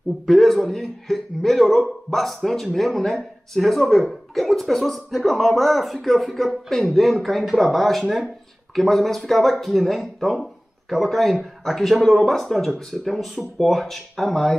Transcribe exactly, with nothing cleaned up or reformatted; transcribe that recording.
O peso ali melhorou bastante mesmo, né? Se resolveu. Porque muitas pessoas reclamavam, ah, fica, fica pendendo, caindo para baixo, né? Porque mais ou menos ficava aqui, né? Então, ficava caindo. Aqui já melhorou bastante, ó, você tem um suporte a mais.